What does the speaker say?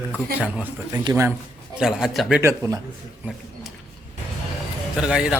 खूप छान, मस्त. Thank you ma'am. चला, अच्छा, भेटूयात पुन्हा नक्की. तर काही.